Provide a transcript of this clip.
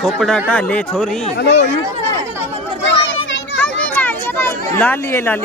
खोपड़ा टाले छोरी। Hello you लाली है लाली।